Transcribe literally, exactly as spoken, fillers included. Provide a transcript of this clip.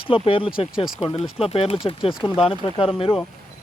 లిస్ట్లో పేర్లు చెక్ చేసుకోండి. లిస్ట్లో పేర్లు చెక్ చేసుకుని దాని ప్రకారం మీరు.